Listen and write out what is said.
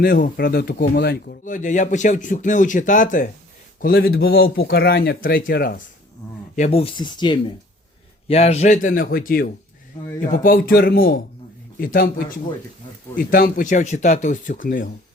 Книгу, правда, таку маленьку. Володя, я почав цю книгу читати, коли відбував покарання третій раз. Я був в системі. Я жити не хотів. І попав в тюрму. І там почав читати ось цю книгу.